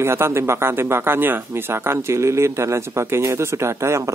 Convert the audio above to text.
Kelihatan tembakan-tembakannya, misalkan Cililin dan lain sebagainya itu sudah ada yang.